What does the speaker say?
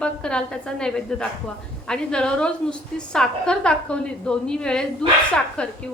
कराल त्याचा नैवेद्य दाखवा. आणि दररोज नुसती साखर दाखवली, दोन्ही वेळेस दूध साखर किंवा.